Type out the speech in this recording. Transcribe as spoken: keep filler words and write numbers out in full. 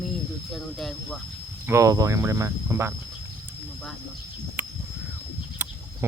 มีอยู่เชียงแดงบ่ บ่บ่ยังบ่ได้มาคนบ้าน หมู่บ้านบ่